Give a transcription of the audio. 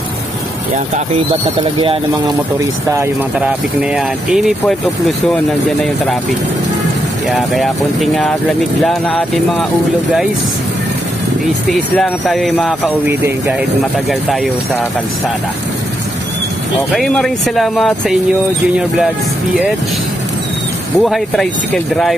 Yan, kaakibat na talaga yan ng mga motorista, yung mga traffic na yan. Any point of Luzon, nandyan na yung traffic. Kaya kunting lamig lang na ating mga ulo guys. Tiis-tiis lang tayo ay makakauwi din kahit matagal tayo sa kalsada. Okay, maraming salamat sa inyo, Junior Vlogs PH. Buhay Tricycle Driver.